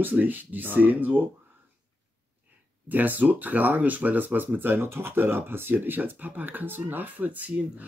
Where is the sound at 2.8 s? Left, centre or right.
Right.